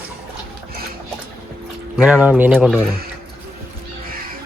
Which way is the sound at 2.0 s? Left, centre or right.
Centre.